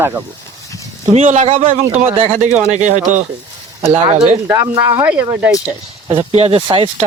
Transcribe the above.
লাগাবো। তুমিও লাগাবো এবং তোমার দেখা দেখে অনেকেই হয়তো লাগাবে। দাম না হয় এবারটাই শেষ। আচ্ছা, পেঁয়াজের সাইজটা।